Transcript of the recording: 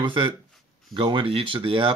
With it, go into each of the apps.